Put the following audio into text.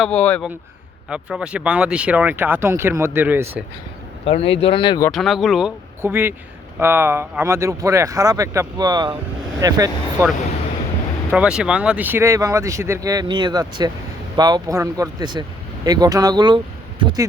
ভয়াবহ এবং প্রবাসী বাংলাদেশিরা অনেকটা আতঙ্কের মধ্যে রয়েছে, কারণ এই ধরনের ঘটনাগুলো খুবই আমাদের উপরে খারাপ একটা এফেক্ট পড়বে। প্রবাসী বাংলাদেশিরাই বাংলাদেশিদেরকে নিয়ে যাচ্ছে বা অপহরণ করতেছে। এই ঘটনাগুলো প্রতি।